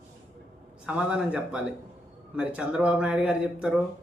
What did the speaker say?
సమాధానం చెప్పాలి. మరి చంద్రబాబు నాయుడు గారు చెప్తారు.